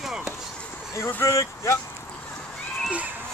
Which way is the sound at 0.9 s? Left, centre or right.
Left.